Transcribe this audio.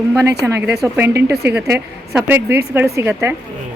ತುಂಬಾ ಚೆನ್ನಾಗಿದೆ. So pendant ಸಿಗುತ್ತೆ, ಸಪ್ರೇಟ್ ಬೀಡ್ಸ್ಗಳು ಸಿಗುತ್ತೆ.